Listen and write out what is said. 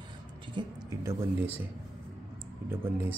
ठीक है, ये डबल लेस है, ये डबल लेस।